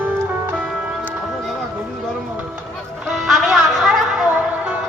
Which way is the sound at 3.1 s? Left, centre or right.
Centre.